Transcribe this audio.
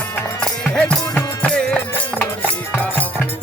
মনে। হে গুরু প্রেম।